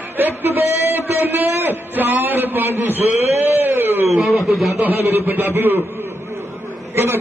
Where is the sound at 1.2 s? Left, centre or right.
Right.